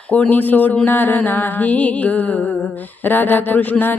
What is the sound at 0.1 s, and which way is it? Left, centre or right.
Music, left.